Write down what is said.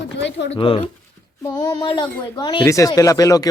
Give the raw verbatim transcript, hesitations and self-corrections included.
જ હોય થોડું થોડું, બહુ અલગ હોય ગણિત. રિસેસ પહેલા પેલો.